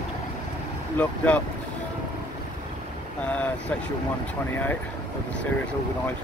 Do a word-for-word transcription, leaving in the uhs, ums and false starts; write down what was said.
Looked up uh, section one twenty-eight of the Serious Organised